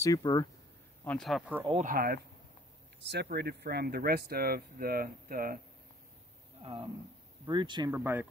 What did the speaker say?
Super on top her old hive, separated from the rest of the brood chamber by a